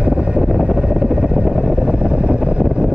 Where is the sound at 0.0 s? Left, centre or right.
Right.